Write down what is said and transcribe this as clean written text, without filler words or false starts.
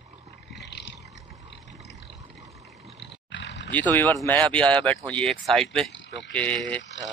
जी तो व्यूअर्स, मैं अभी आया बैठा हूँ जी एक साइड पे, क्योंकि।